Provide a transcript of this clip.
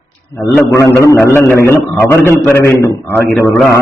நல்ல குணங்களும் நல்ல நிலைகளும் அவர்கள் பெற வேண்டும். ஆகிறவர்களோ.